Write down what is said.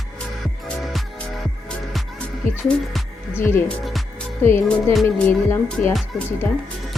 কিছু জিরে। তো এর মধ্যে আমি দিয়ে দিলাম পেঁয়াজ কুচিটা।